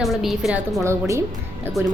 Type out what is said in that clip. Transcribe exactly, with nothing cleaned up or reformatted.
നമ്മൾ ബീഫിനകത്ത് മുളക് പൊടിയും കുരുമുളക്.